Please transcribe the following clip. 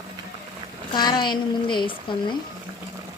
కారం అవన్నీ ముందే వేసుకుంది.